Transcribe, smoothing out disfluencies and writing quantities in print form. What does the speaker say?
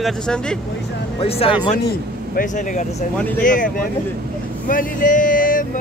गर्छ सम्झी? पैसा, मनी। पैसाले गर्छ सम्झी। के गर्ने होइन? मनीले।